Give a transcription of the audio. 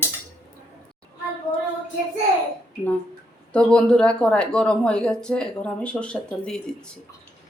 না তো বন্ধুরা, কড়াই গরম হয়ে গেছে, এখন আমি সর্ষের তেল দিয়ে দিচ্ছি।